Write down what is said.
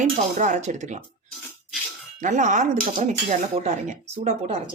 பவுடராக அரைச்சி எடுத்துக்கலாம். நல்லா ஆறுனதுக்கப்புறம் மிக்ஸி ஜாரில் போட்டு அரைங்க. சூடாக போட்டு அரைச்சி.